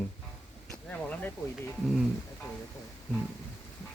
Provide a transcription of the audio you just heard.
แม่บอกแล้วได้ปุ๋ยดี อืม ได้ปุ๋ยได้ปุ๋ย อืม